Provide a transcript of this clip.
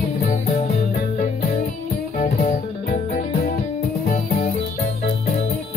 (no speech)